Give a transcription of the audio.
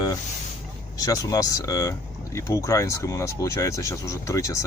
Сейчас у нас и по украинскому у нас получается сейчас уже 3 часа.